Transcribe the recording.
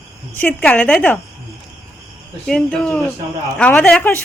শীতকালে, তাই তো? কিন্তু আমাদের এখন।